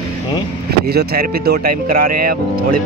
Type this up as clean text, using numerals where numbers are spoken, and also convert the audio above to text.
Physiotherapy 2 time करा रहे हैं, अब थोड़ी।